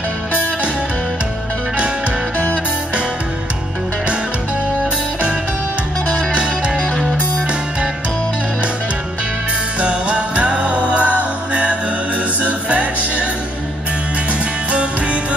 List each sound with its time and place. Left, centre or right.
9.8 s music: right
14.7 s music: right